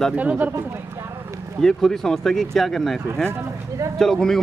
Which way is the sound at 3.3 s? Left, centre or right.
Right.